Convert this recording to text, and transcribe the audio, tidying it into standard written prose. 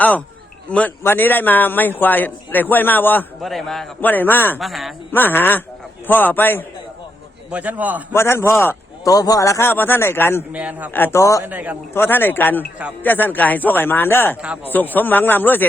เอ้า เมื่อวันนี้ได้มาไหมควาย ได้ควายมาบ่ บ่ได้มาครับ บ่ได้มา มาหา มาหา พ่อไป บ่ทันพ้อ บ่ทันพ้อ โตพ้อราคาบ่ทันได้กัน แม่นครับ โต บ่ทันได้กัน โตทันได้กัน ครับ จะสั่นกะให้โชคให้หมานเด้อ ครับผม สุขสมหวังร่ำรวย